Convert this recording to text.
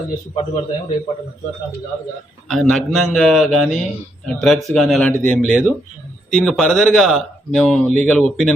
చేస్తూ పట్టుబడతాయేమో రేపు పట్టవచ్చు, అట్లాంటిది కాదు కదా. నగ్నంగా కానీ డ్రగ్స్ కానీ అలాంటిది ఏం లేదు. దీనికి ఫర్దర్గా మేము లీగల్ ఒపీనియన్.